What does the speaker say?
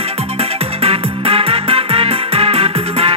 (no speech)